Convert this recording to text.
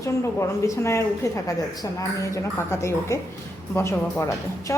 প্রচণ্ড গরম, বিছানায় আর উঠে থাকা যাচ্ছে না। আমি এই জন্য পাকাতেই ওকে বসাবো পড়াতে। চল।